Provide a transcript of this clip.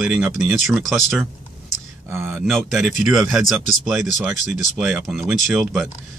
Up in the instrument cluster. Note that if you do have heads-up display, this will actually display up on the windshield, but